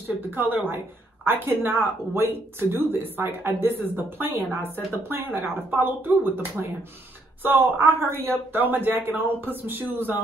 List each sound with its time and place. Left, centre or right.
0.3 s speech: right